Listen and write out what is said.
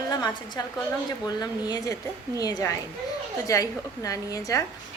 মাছের ঝাল করলাম, যে বললাম নিয়ে যেতে, নিয়ে যায়নি। তো যাই হোক, না নিয়ে যাক।